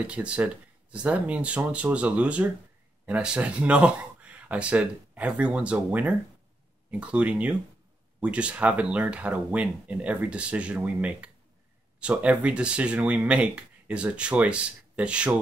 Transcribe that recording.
The kid said, "Does that mean so-and-so is a loser?" And I said, "No." I said, "Everyone's a winner, including you. We just haven't learned how to win in every decision we make. So every decision we make is a choice that shows